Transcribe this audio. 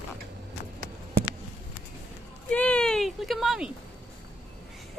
Yay! Look at mommy.